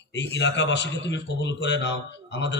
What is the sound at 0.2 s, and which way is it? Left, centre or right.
A man's voice, left.